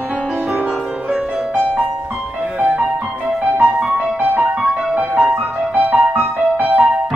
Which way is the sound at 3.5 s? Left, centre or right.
Right.